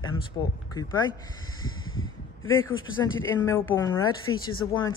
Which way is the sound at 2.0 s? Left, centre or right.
Left.